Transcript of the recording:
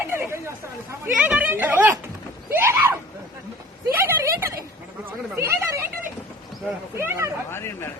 CI గారు ఏంటిది? CI గారు ఏంటిది? సిఐ గారు ఏంటిది? సిఐ గారు.